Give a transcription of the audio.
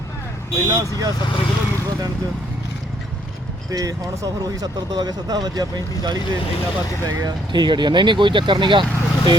پہلاں سیگا 70 کلومیٹر دن چ، تے ہن سفر اوہی 70 توں آ کے سدھا وجیا 35 40 دے، اینا فرق پے گیا۔ ٹھیک ہے، ٹھیک ہے۔ نہیں نہیں، کوئی چکر نہیں گا۔ تے۔